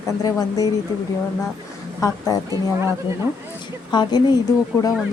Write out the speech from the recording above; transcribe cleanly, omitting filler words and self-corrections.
ಯಾಕಂದರೆ ಒಂದೇ ರೀತಿ ವಿಡಿಯೋನ ಹಾಕ್ತಾ ಇರ್ತೀನಿ ಯಾವಾಗಲೂ. ಹಾಗೆಯೇ ಇದು ಕೂಡ ಒಂದು.